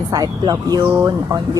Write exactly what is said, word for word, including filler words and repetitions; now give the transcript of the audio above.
สายปลอบโยนอ่อนโย